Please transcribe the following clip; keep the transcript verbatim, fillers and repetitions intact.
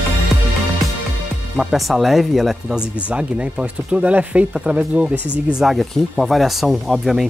Uma peça leve, ela é toda zigue-zague, né? Então a estrutura dela é feita através do, desse zigue-zague aqui, com a variação, obviamente,